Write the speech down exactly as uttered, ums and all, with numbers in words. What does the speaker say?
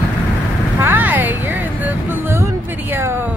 Hi, you're in the balloon video.